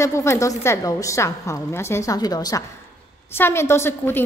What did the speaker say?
这部分都是在楼上哈，我们要先上去楼上，下面都是固定。